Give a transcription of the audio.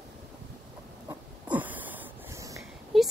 You